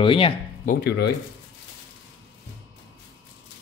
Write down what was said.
Rưỡi nha, 4,5 triệu.